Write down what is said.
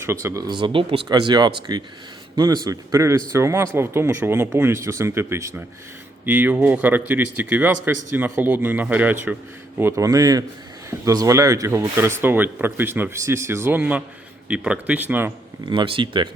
Що це за допуск азіатський. Ну, не суть. Прелесть цього масла в тому, що воно повністю синтетичне. І його характеристики в'язкості на холодну і на гарячу, от, вони дозволяють його використовувати практично всесезонно і практично на всій техніці.